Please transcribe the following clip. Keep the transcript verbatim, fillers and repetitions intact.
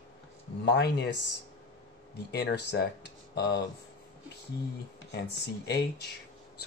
minus the intersect of P and C H. So